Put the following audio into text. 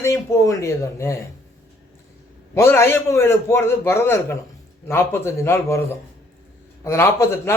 இதையும் போக வேண்டியது தானே. முதல்ல ஐயப்பன் கோயிலுக்கு போகிறது விரதம் இருக்கணும். 45 நாள் விரதம். அந்த 48 நாள்.